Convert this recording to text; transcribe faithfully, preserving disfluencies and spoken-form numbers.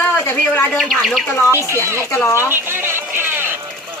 อร์จะพี่เวลาเดินผ่านนกจะร้องมีเสียงนกจะร้อง